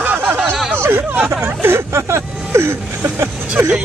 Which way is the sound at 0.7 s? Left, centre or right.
Right.